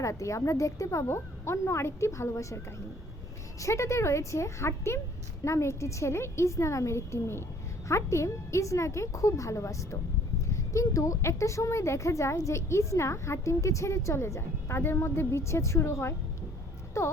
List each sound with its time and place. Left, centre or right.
0.0 s a woman's voice: left
3.6 s a woman's voice: left
16.9 s music: left